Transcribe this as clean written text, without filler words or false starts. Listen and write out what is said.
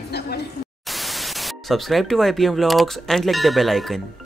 Subscribe to YPM Vlogs and click the bell icon.